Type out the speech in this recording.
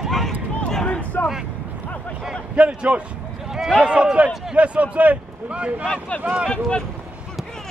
Get it, Josh. Yes, Obsy. Yes, Obsy.